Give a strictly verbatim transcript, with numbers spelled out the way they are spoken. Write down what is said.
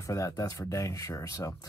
For that, that's for dang sure. So.